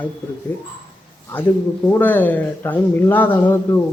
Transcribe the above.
வாய்ப்பு இருக்குது. அதுக்கு கூட டைம் இல்லாத அளவுக்கு.